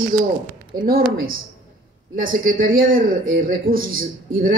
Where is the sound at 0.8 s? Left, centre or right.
Right.